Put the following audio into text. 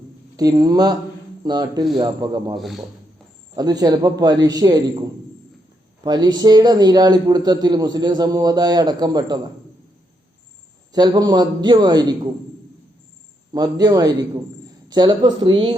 തിന്മ നാട്ടിൽ വ്യാപകമാകുമ്പോൾ അത് ചിലപ്പോൾ പലിശയായിരിക്കും. പലിശയുടെ നീരാളിപ്പിടുത്തത്തിൽ മുസ്ലിം സമുദായം അടക്കം പെട്ടതാണ്. ചിലപ്പോൾ മദ്യമായിരിക്കും. ചിലപ്പോൾ സ്ത്രീ.